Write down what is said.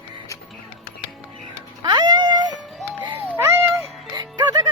আয় আয় আয় আয় আয়। কত।